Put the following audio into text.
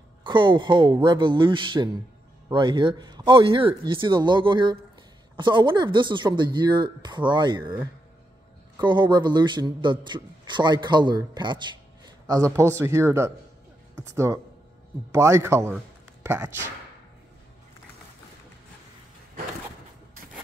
Koho Revolution right here. Oh, you see the logo here? So I wonder if this is from the year prior. Koho Revolution, the tricolor patch, as opposed to here that it's the bicolor patch.